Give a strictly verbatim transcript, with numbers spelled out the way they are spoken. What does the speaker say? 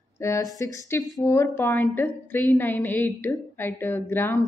Sixty four point three nine eight eight gram.